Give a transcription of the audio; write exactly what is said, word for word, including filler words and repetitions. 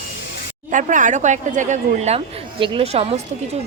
তারপর আরও কয়েকটা জায়গা ঘুরলাম, যেগুলো সমস্ত কিছু।